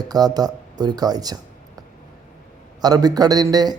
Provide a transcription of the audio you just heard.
ക്കാത്ത ഒരു കാഴ്ച. അറബിക്കടലിന്റെ.